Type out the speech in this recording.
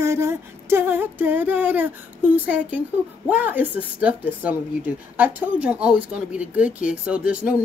Da, da, da, da, da, da. Who's hacking who? Wow, it's the stuff that some of you do. I told you I'm always going to be the good kid, so there's no